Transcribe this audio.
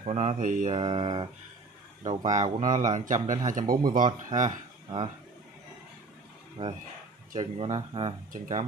Của nó thì đầu vào của nó là 100 đến 240V ha. Đó. Đây, chân của nó ha, chân cắm.